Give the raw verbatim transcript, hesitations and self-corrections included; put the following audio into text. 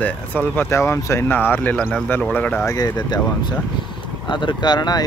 ಸ್ವಲ್ಪ ತೇವಾಂಶ ಇನ್ನೂ ಆರಲಿಲ್ಲ, ನೆಲದಲ್ಲಿ ಒಳಗಡೆ ಹಾಗೇ ಇದೆ ತೇವಾಂಶ. ಅದ್ರ ಕಾರಣ.